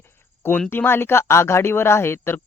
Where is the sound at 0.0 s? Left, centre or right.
Left.